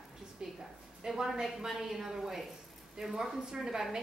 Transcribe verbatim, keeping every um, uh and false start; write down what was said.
to speak of. They want to make money in other ways. They're more concerned about making